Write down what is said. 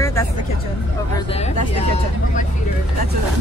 That's the kitchen. Over there? That's the kitchen. That's it.